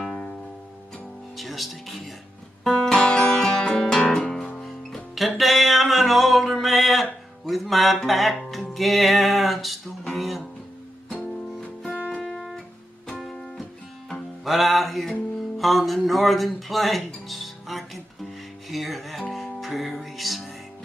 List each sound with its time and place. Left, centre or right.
1.3 s music: centre
2.6 s music: centre
11.8 s music: left
12.4 s music: centre
18.7 s speech: centre
19.3 s music: centre